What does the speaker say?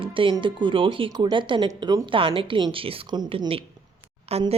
అంత ఎందుకు, రోహి కూడా తన రూమ్ తానే క్లీన్ చేసుకుంటుంది. అందరు.